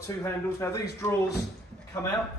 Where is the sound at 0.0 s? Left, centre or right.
Centre.